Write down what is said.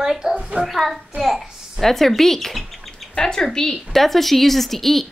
Why does her have this? That's her beak. That's her beak. That's what she uses to eat.